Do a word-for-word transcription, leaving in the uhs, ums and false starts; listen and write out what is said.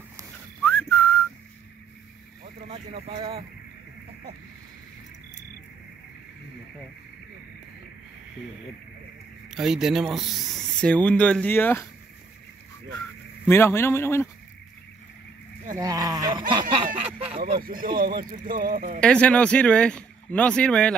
Otro más que no paga. Ahí tenemos segundo del día. Mirá, mirá, mirá, mirá. Vamos, vamos, Ese no sirve, no sirve.